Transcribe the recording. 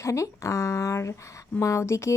এখানে। আর মা ওদিকে।